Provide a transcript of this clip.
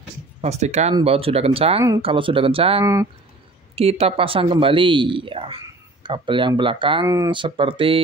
Pastikan baut sudah kencang. Kalau sudah kencang, kita pasang kembali ya, kabel yang belakang seperti